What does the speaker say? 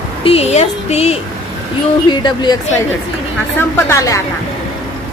T S T U V W X Y Z. हा संपत आले आता.